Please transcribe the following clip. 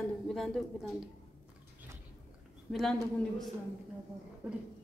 بلندو، بلندو. بلندو، بونی بسلام.